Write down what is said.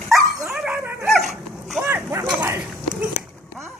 What? Huh?